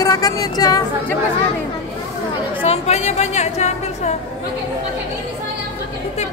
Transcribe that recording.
Gerakannya, Ca. Cepat sekali. Sampahnya banyak, Ca, ambil, Sa. Pakai ini sayang, pakai. Titip.